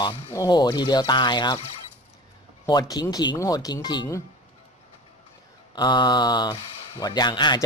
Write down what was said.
โอ้โห ทีเดียวตายครับ โหดขิงขิงโหดขิงขิง หมดยัง